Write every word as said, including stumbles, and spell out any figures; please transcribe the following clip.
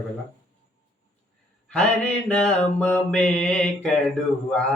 హరినామమే కడువా.